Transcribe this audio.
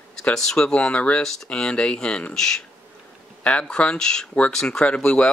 It's got a swivel on the wrist and a hinge. Ab crunch works incredibly well.